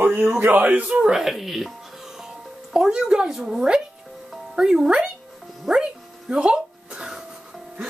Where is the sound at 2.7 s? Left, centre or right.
Centre.